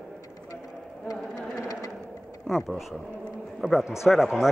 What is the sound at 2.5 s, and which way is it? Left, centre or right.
Speech, centre.